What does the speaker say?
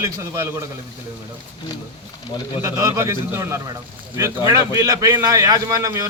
మౌలిక సదుపాయాలు కూడా కల్పించలేదు మేడం. ఇంత దౌర్భాగ్య స్థితిలో ఉన్నారు మేడం. మేడం, వీళ్ళ పైన యాజమాన్యం ఎవరు?